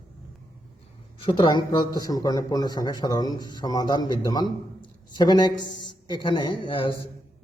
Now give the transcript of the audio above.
সুতরাং প্রদত্ত সমীকরণের পূর্ণ সংখ্যায় সাধারণ সমাধান বিদ্যমান। 7x এখানে।